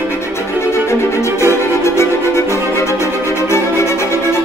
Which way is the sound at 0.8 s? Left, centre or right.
Left.